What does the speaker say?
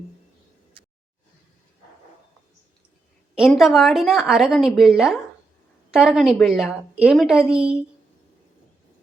ఎంత వాడినా అరగని బిళ్ళ, తరగని బిళ్ళ ఏమిటది?